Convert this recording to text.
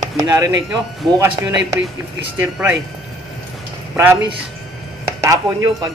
Minarinate nyo, bukas nyo na i-stir fry. Promise. Tapon nyo pag